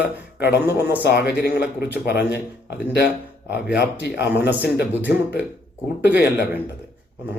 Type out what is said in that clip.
കടന്നു വന്ന സാഹചര്യങ്ങളെക്കുറിച്ച് പറഞ്ഞ് അതിന്റെ ആ വ്യാപ്തി, ആ മനസ്സിന്റെ ബുദ്ധിമുട്ട് കൂട്ടുകയല്ല വേണ്ടത്. അപ്പം.